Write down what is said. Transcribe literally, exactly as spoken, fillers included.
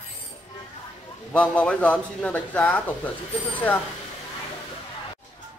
Vâng, và bây giờ em xin đánh giá tổng thể chi tiết chiếc xe.